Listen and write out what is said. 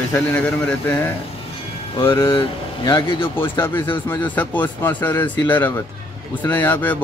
वैशाली नगर में रहते हैं और यहाँ की जो पोस्ट ऑफिस है उसमें जो सब पोस्ट मास्टर है शीला रावत, उसने यहाँ पे।